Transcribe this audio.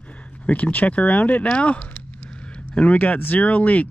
We can check around it now, and we got zero leak.